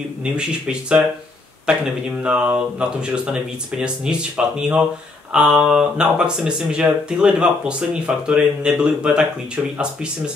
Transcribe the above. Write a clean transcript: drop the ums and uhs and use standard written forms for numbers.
nejužší špičce, tak nevidím na tom, že dostane víc peněz, nic špatného. A naopak si myslím, že tyhle dva poslední faktory nebyly úplně tak klíčový a spíš si myslím,